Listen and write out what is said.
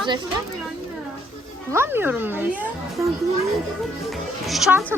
Efle? Kullanmıyorum mu? Şu çanta.